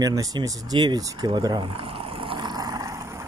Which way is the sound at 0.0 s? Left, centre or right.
Centre.